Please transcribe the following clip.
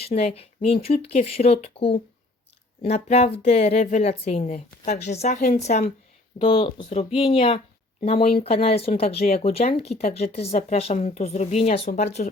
Mięciutkie w środku, naprawdę rewelacyjne. Także zachęcam do zrobienia. Na moim kanale są także jagodzianki, także też zapraszam do zrobienia. Są bardzo,